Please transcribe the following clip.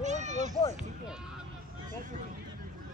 We're 4. 2-4. 12-14.